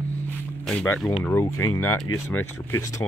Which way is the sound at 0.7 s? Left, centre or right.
Centre.